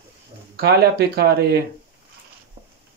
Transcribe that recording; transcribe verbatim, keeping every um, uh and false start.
Calea pe care